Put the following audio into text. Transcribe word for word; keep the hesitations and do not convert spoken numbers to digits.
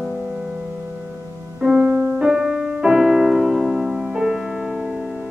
(no speech)